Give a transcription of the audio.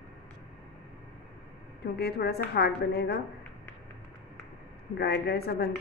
क्योंकि ये थोड़ा सा हार्ड बनेगा, ड्राई ड्राई सा बनता।